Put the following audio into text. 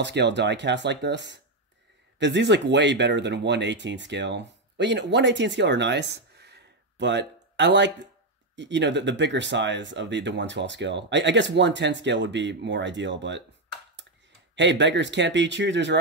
Scale diecast like this. Because these look way better than 1/18 scale. Well, you know, 1/18 scale are nice, but I like, you know, the bigger size of the 1/12 scale. I guess 1/10 scale would be more ideal, but hey, beggars can't be choosers, right?